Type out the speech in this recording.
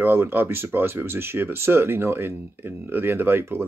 I'd be surprised if it was this year, but certainly not in at the end of April.